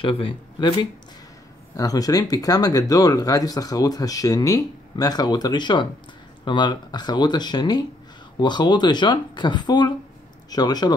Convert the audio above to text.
שווה ל-B. אנחנו נשאלים פי כמה גדול רדיוס החרוט השני מהחרוט הראשון. כלומר, החרוט השני הוא החרוט הראשון כפול שורש 3.